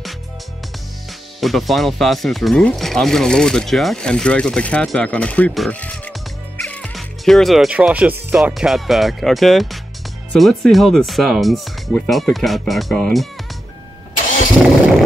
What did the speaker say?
With the final fasteners removed, I'm going to lower the jack and drag out the catback on a creeper. Here's an atrocious stock catback, okay? So let's see how this sounds without the catback on.